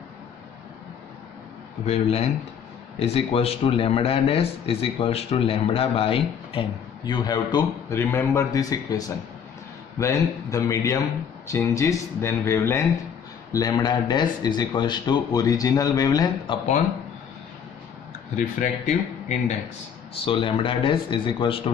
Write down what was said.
Wavelength is equals to lambda dash is equals to lambda by n. You have to remember this equation. When the medium changes, then wavelength lambda dash is equals to original wavelength upon refractive index. So lambda dash is equals to